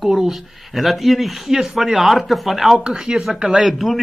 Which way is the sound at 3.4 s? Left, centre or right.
Centre.